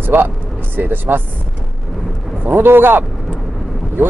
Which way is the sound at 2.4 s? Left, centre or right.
Right.